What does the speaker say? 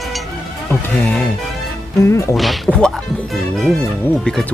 โอเค โอรสโอ้โหปิกาจู